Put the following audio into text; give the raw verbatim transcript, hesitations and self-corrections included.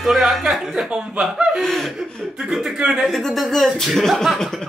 これあかんって、ほんま。トゥクトゥクね。トゥクトゥクって。